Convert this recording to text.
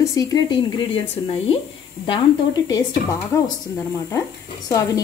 Secret ingredients ఉన్నాయి, దాంతో taste బాగా వస్తుందన్నమాట. సో అవి.